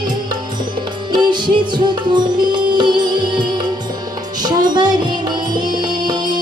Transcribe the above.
এসেছো তুমি সবার নিয়ে।